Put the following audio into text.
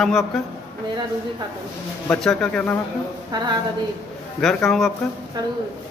नाम हुआ आपका? मेरा रूबी खातून। बच्चा का क्या नाम है आपका? फरहाद अली। घर कहाँ हुआ आपका? खड़ूर।